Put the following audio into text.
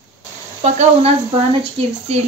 Пока у нас баночки все.